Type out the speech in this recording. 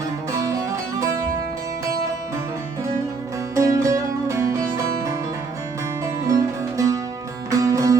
(no speech)